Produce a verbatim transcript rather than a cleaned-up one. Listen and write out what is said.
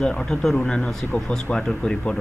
अठहत्तर उनासीको first क्वार्टरको report.